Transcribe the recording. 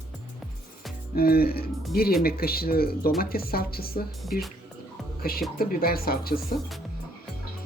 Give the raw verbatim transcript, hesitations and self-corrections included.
Bir yemek kaşığı domates salçası, bir kaşık da biber salçası.